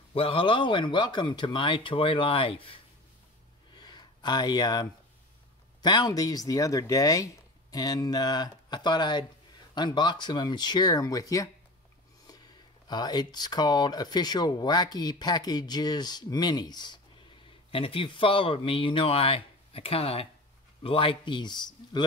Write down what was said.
Well, hello and welcome to My Toy Life. I found these the other day and I thought I'd unbox them and share them with you. It's called Official Wacky Packages Minis. And if you've followed me, you know I kind of like these.